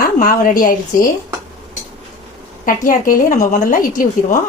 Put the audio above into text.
மாவு ரெடி ஆயிடுச்சு. கட்டியாக இருக்கையிலேயே நம்ம முதல்ல இட்லி ஊற்றிடுவோம்.